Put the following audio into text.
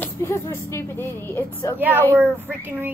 Just because we're stupid idiots, okay? Yeah, we're freaking.